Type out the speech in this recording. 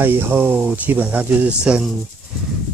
以后基本上就是剩。